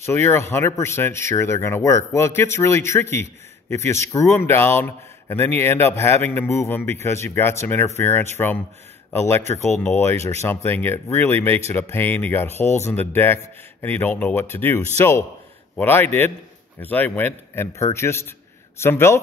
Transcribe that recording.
so you're 100% sure they're going to work. Well, it gets really tricky if you screw them down and then you end up having to move them because you've got some interference from electrical noise or something. It really makes it a pain. You got holes in the deck and you don't know what to do. So what I did is I went and purchased some Velcro.